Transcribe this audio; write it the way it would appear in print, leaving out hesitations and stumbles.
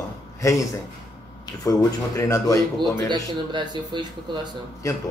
Heinzen, que foi o último treinador aí que o Palmeiras. Daqui no Brasil foi especulação. Tentou.